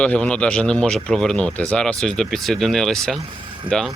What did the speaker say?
Воно навіть не може провернути. Зараз ось допідсоєдинилися. Да?